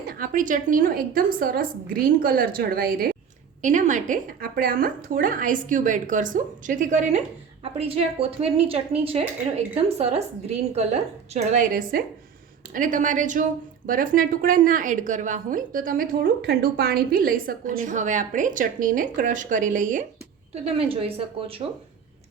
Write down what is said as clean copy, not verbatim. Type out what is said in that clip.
આપણી ચટણીનો એકદમ સરસ ગ્રીન કલર જળવાઈ રહે એના માટે આપણે આમાં થોડા ice cube add કરશું, જેથી કરીને આપણી જે આ કોથમીરની ચટણી છે એનો એકદમ સરસ ગ્રીન કલર જળવાઈ રહેશે. અને તમારે જો બરફના ટુકડા ના એડ કરવા હોય તો તમે થોડું ઠંડુ પાણી બી લઈ શકો છો. હવે આપણે ચટણીને ક્રશ કરી લઈએ. તો તમે જોઈ શકો છો.